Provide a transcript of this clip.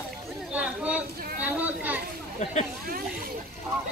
La boca.